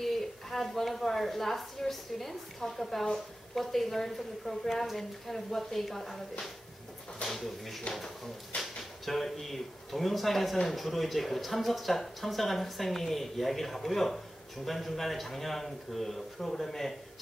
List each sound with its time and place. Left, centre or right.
0.0 s a woman's voice: centre
7.3 s speech: centre
8.5 s a sound: left
9.0 s speech: centre